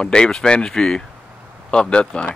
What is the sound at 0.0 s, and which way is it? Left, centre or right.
Speech, centre.